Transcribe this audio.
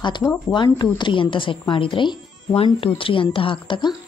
ಅಥವಾ 1 2 3 ಅಂತ ಸೆಟ್ ಮಾಡಿದರೆ 1 2 3 ಅಂತ ಹಾಕಿದಾಗ.